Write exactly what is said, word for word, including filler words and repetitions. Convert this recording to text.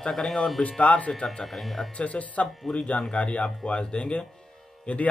करेंगे और विस्तार से चर्चा करेंगे, अच्छे से सब पूरी जानकारी आपको आज देंगे। यदि।